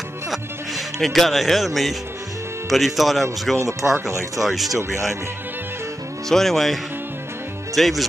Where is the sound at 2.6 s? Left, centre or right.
Centre.